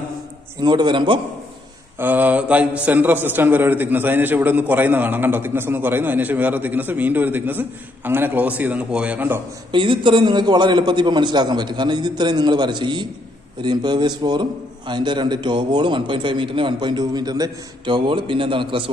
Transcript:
ഇങ്ങോട്ട് വരുമ്പോൾ centre of cistern വരെ ഒരു തിക്നെസ്, അതിനുശേഷം ഇവിടെ ഒന്ന് കുറയുന്ന കാണാം കണ്ടോ, തിക്നെസ് ഒന്ന് കുറയുന്നു, അതിനുശേഷം വേറെ തിക്നെസ്, വീണ്ടും ഒരു തിക്നെസ്, അങ്ങനെ ക്ലോസ് ചെയ്ത് അങ്ങ് പോവുക കണ്ടോ. അപ്പോൾ ഇത് ഇത്രയും നിങ്ങൾക്ക് വളരെ എളുപ്പത്തിൽ ഇപ്പോൾ മനസ്സിലാക്കാൻ പറ്റും. കാരണം ഇത് ഇത്രയും നിങ്ങൾ വരച്ച് ഈ ഒരു ഇമ്പേർവിയസ് ഫ്ലോറും അതിന്റെ രണ്ട് ടോ വോളും 1.5 മീറ്ററിന്റെ 1.2 മീറ്ററിന്റെ ടോ വോൾ, പിന്നെ എന്താണ് ക്രസ്.